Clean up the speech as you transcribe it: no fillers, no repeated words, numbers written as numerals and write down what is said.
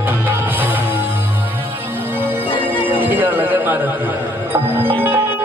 ये अलग मारती।